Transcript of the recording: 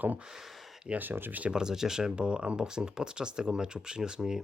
Ja się oczywiście bardzo cieszę, bo unboxing podczas tego meczu przyniósł mi